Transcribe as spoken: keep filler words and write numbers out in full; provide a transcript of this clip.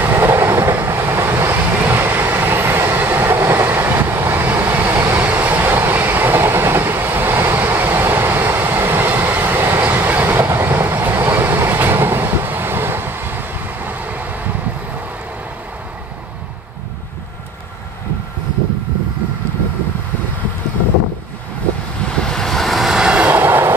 (no speech)